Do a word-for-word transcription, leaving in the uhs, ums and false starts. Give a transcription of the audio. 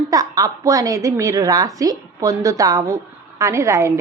అప్పు అనేది మీరు రాసి పొందుతావు అని రాయండి.